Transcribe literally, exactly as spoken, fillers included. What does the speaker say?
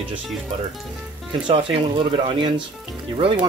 Just use butter. You can saute them with a little bit of onions. You really want